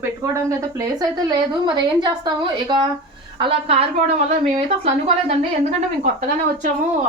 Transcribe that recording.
పెట్టుకోవడానికి అయితే ప్లేస్ అయితే లేదు. మరి ఏం చేస్తాము, ఇక అలా కారిపోవడం వల్ల మేమైతే అసలు అనుకోలేదండి. ఎందుకంటే మేము కొత్తగానే వచ్చాము.